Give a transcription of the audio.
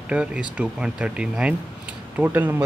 Is 2.39. Total number